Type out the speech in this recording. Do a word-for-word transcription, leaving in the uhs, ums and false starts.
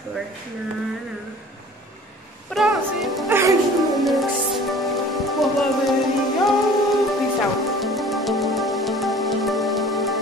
Sure. No, no. But I'll see you in the next video. Peace out.